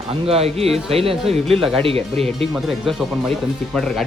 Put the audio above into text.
ಹಂಗಾಗಿ ಸೈಲೆನ್ಸರ್ ಇರಲಿಲ್ಲ ಗಾಡಿಗೆ. ಬರೀ ಹೆಡ್ಡಿಗೆ ಮಾತ್ರ ಎಕ್ಸಾಸ್ಟ್ ಓಪನ್ ಮಾಡಿ ತಂದು ಫಿಟ್ ಮಾಡ್ರೆ ಗಾಡಿ.